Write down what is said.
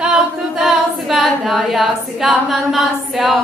Tautu tēls bēdājās, kā man mazs jau.